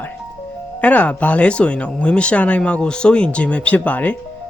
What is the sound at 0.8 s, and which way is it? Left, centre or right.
Speech, left.